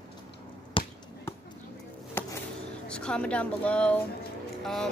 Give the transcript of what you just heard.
Just comment down below.